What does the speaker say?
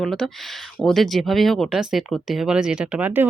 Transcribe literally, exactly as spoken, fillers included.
বলো তো, ওদের যেভাবেই হোক ওটা সেট করতে হবে। বলে যে এটা একটা বার্থডে।